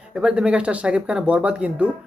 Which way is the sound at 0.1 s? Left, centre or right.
Right.